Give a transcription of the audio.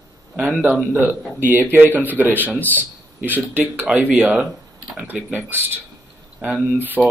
And under the API configurations, you should tick IVR and click next. And for